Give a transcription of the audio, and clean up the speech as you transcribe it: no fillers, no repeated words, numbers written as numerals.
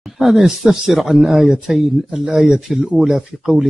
هذا يستفسر عن آيتين. الآية الأولى في قوله.